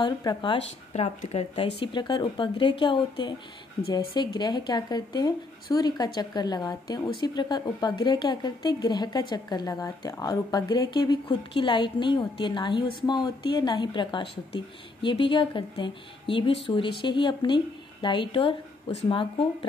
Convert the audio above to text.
और प्रकाश प्राप्त करता है। इसी प्रकार उपग्रह क्या होते हैं, जैसे ग्रह क्या करते हैं, सूर्य का चक्कर लगाते हैं, उसी प्रकार उपग्रह क्या करते हैं, ग्रह का चक्कर लगाते हैं। और उपग्रह के भी खुद की लाइट नहीं होती है, ना ही उष्मा होती है, ना ही प्रकाश होती है। ये भी क्या करते हैं, ये भी सूर्य से ही अपनी लाइट और उष्मा को।